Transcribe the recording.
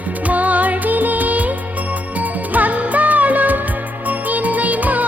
வாழ்விலே வந்தாலும் என்னை.